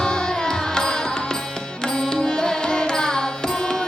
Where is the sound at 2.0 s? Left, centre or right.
Left.